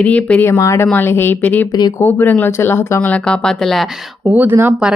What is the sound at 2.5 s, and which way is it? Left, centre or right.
Speech, left.